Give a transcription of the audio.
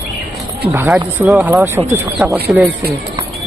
ভাগাই দিছিল, হালার শক্ত শক্ত আবার চলে এসেছে।